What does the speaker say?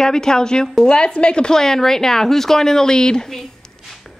Gabby tells you. Let's make a plan right now. Who's going in the lead? Me.